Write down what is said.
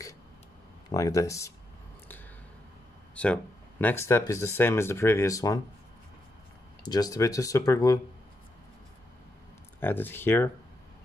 Like this. So next step is the same as the previous one. Just a bit of super glue, add it here.